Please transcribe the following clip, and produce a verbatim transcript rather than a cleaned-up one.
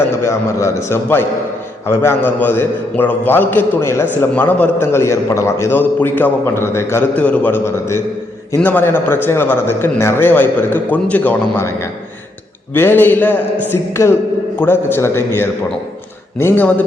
அங்கே போய் அமர்றாரு செவ்வாய். அவர் போய் அங்கே வரும்போது உங்களோட வாழ்க்கை துணையில் சில மன வருத்தங்கள் ஏற்படலாம். ஏதாவது பிடிக்காம பண்ணுறது, கருத்து வேறுபாடு வர்றது, இந்த மாதிரியான பிரச்சனைகள் வர்றதுக்கு நிறைய வாய்ப்பு இருக்குது. கொஞ்சம் கவனமாக இருங்க. வேலையில் சிக்கல் கூட சில டைம் ஏற்படும். நீங்கள் வந்து.